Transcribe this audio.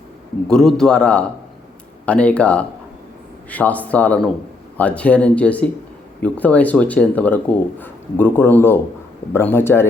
గురువు ద్వారా అనేక శాస్త్రాలను అధ్యయనం చేసి యుక్త వయసు వచ్చేంత వరకు గురుకులంలో బ్రహ్మచారి.